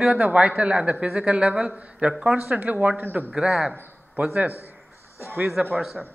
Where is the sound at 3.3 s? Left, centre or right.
Centre.